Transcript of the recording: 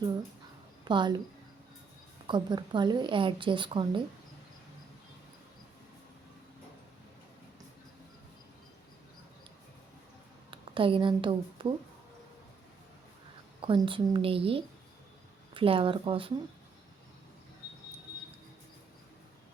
పాలు, కొబ్బరి పాలు యాడ్ చేసుకోండి. తగినంత ఉప్పు, కొంచెం నెయ్యి ఫ్లేవర్ కోసం.